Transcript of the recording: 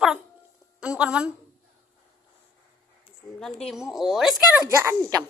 Parang, ano ka naman? Landi mo. Oh, alis ka na dyan. Diyan.